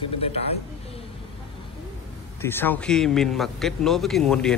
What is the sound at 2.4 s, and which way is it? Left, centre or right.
Speech, centre.